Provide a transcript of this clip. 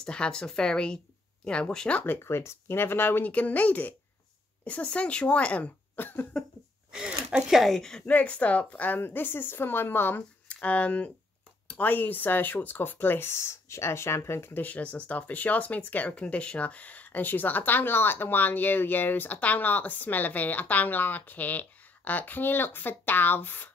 To have some Fairy, you know, washing up liquid. You never know when you're going to need it. It's an essential item. Okay, next up, this is for my mum. I use Schwarzkopf Gliss shampoo and conditioners and stuff, but she asked me to get her a conditioner, and she's like, I don't like the one you use. I don't like the smell of it. I don't like it. Can you look for Dove?